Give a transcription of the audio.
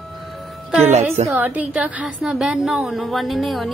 तर यस्तो टिकटक खासमा ब्यान नहुनु पर्ने नै हो नि।